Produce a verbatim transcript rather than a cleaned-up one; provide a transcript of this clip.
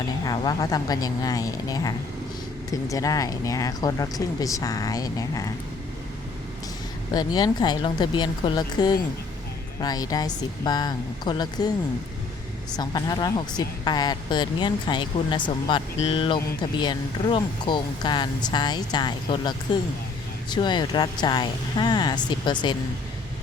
นะคะว่าเขาทำกันยังไงเนี่ยค่ะ ถึงจะได้นะคะคนละครึ่งไปใช้นะคะ เปิดเงื่อนไขลงทะเบียนคนละครึ่ง ใครได้สิทธิ์บ้าง คนละครึ่ง สองพันห้าร้อยหกสิบแปด เปิดเงื่อนไขคุณสมบัติลงทะเบียนร่วมโครงการใช้จ่ายคนละครึ่ง ช่วยรัฐจ่าย ห้าสิบเปอร์เซ็นต์